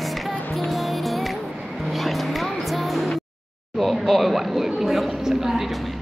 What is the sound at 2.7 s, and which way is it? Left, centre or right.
Music, centre.